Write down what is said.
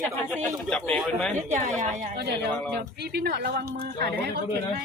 จับเบรกเป็นไหม อย่าอย่าอย่า เดี๋ยวพี่หนอดระวังมือค่ะ เดี๋ยวให้เขาเขียนให้